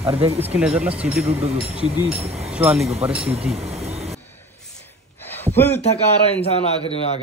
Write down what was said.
अरे देख इसकी नज़र ना सीधी डुड्डू की, सीधी शिवानी के ऊपर है, सीधी। फुल थका रहा इंसान आखिरी में आके।